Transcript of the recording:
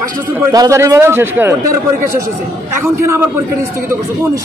তাড়াতাড়ি বলেন, শেষ করেন। পরীক্ষা শেষ হয়েছে, এখন কেন আবার পরীক্ষাটা স্থগিত করছে? কোন?